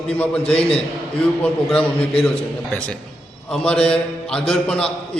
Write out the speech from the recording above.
કંપનીમાં પણ જઈને એવો પણ પ્રોગ્રામ અમે કર્યો છે. આપે છે. અમારે આગળ પણ.